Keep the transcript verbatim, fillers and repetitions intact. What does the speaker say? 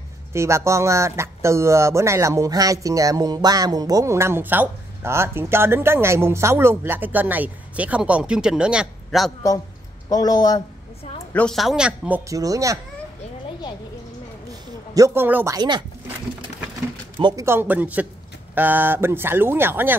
Thì bà con đặt từ bữa nay là mùng hai, thì mùng ba, mùng bốn, mùng năm, mùng sáu. Đó, thì cho đến cái ngày mùng sáu luôn là cái kênh này sẽ không còn chương trình nữa nha. Rồi con con lô lô sáu nha, một triệu rưỡi nha. Vô con lô bảy nè. Một cái con bình xịt à, bình xả lúa nhỏ nha.